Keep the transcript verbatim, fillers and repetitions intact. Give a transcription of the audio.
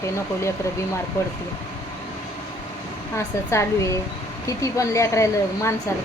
नको, लेकरं बिमार पडतील. असं चालू आहे. किती पण लेकरायला माणसाला.